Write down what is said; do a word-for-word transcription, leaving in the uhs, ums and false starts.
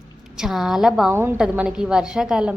చాలా బాగుంటుంది మనకి వర్షాకాలం.